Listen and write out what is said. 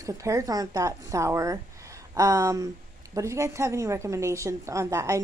Because pears aren't that sour. But if you guys have any recommendations on that, I